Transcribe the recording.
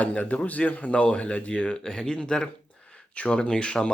Друзі, на огляді гріндер Чорний шаман.